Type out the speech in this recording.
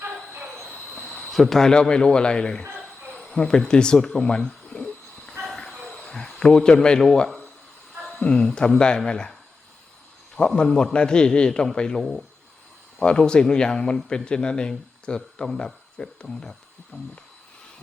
สุดท้ายแล้วไม่รู้อะไรเลย มันเป็นที่สุดของมัน รู้จนไม่รู้อ่ะ ทำได้ไหมล่ะ เพราะมันหมดหน้าที่ที่ต้องไปรู้ เพราะทุกสิ่งทุกอย่างมันเป็นเช่นนั้นเอง เกิดต้องดับ เกิดต้องดับ เกิดต้องดับ